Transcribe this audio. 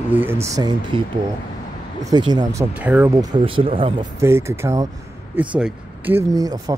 Insane people thinking I'm some terrible person or I'm a fake account. It's like, give me a fucking